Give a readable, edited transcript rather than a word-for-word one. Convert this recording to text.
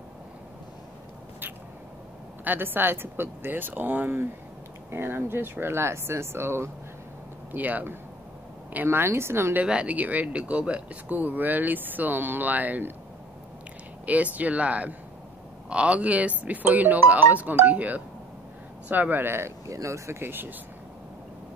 I decided to put this on and I'm just relaxing, so yeah. And my niece and them, they're about to get ready to go back to school really soon. Like, it's July. August, before you know it, I was gonna be here. Sorry about that. Get notifications.